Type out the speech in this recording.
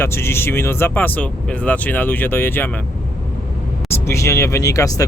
30 minut zapasu, więc raczej na luzie dojedziemy. Spóźnienie wynika z tego,